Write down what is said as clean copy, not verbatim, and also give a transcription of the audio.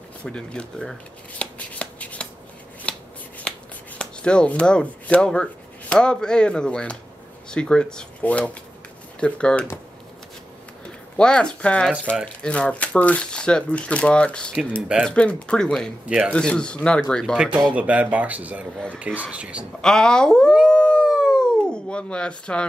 We didn't get there. Still no Delver of another land. Secrets, foil, tip card. Last pack in our first set booster box. Getting bad. It's been pretty lame. Yeah. This is not a great box. You picked all the bad boxes out of all the cases, Jason. Ah, woo! One last time.